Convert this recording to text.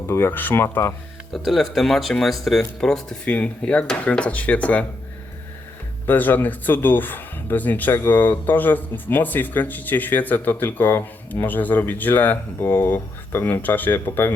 Był jak szmata. To tyle w temacie, majstry. Prosty film, jak wykręcać świecę. Bez żadnych cudów, bez niczego. To, że mocniej wkręcicie świecę, to tylko może zrobić źle, bo w pewnym czasie, po pewnym